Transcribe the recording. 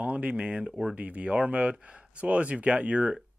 on-demand or DVR mode, as well as you've got your